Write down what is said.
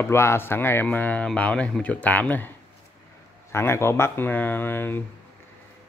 Loa sáng ngày em báo này 1,8 triệu này. Sáng ngày có bác.